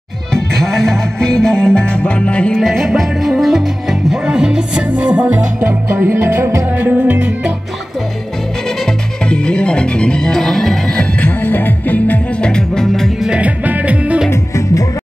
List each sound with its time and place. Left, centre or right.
1.2 s music: centre
2.5 s music: centre
4.1 s music: centre
5.9 s music: right
6.9 s music: right
9.3 s music: centre
11.1 s music: left
12.4 s music: centre
13.3 s music: right
14.3 s music: left